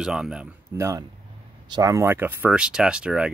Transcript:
On them, none. So I'm like a first tester, I